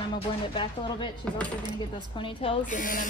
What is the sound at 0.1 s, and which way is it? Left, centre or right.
Speech, centre.